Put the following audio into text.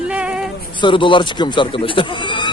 Sarı dolar çıkıyormuş arkadaşlar.